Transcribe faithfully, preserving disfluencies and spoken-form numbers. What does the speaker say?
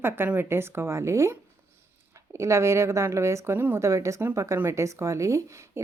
పక్కన పెట్టేసుకోవాలి. ఇలా వేరే ఒక దాంట్లో వేసుకొని మూత పెట్టేసుకొని పక్కన పెట్టేసుకోవాలి.